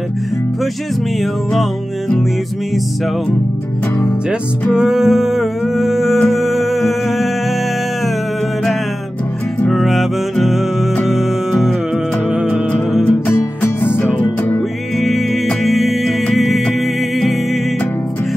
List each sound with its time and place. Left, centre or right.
1.5 s music: centre
4.7 s music: centre
9.7 s music: centre
13.6 s music: left
15.0 s music: centre